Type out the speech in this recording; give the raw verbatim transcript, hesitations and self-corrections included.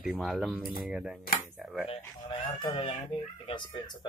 Di malam ini katanya ini sahabat. Mengenai harga yang ini tinggal screenshot.